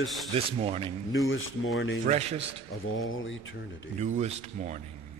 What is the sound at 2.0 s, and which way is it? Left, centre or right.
Speech, right.